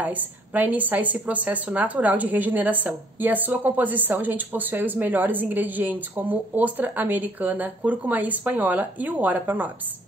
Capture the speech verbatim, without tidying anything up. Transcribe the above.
Para iniciar esse processo natural de regeneração. E a sua composição, gente, possui os melhores ingredientes como ostra americana, cúrcuma espanhola e o Ora Pronobis.